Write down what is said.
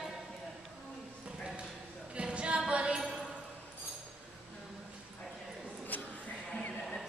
Good job, buddy.